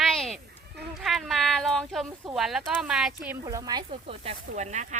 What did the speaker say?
ให้ทุกท่านมาลองชมสวนแล้วก็มาชิมผลไม้สดๆจากสวนนะคะ